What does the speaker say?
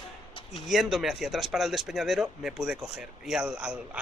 Y yéndome hacia atrás para el despeñadero me pude coger. Y al